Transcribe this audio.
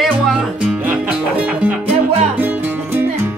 Yegua. Yegua.